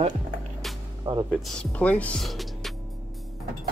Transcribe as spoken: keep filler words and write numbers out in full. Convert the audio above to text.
Out of its place.